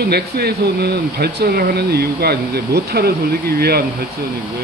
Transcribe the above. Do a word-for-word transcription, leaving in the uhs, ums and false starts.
넥스에서는 발전을 하는 이유가 이제 모타를 돌리기 위한 발전이고요.